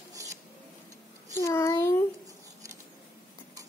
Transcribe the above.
9.